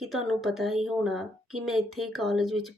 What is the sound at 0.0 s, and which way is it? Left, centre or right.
Speech, centre.